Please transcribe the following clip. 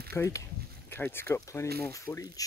Peak. Kate's got plenty more footage.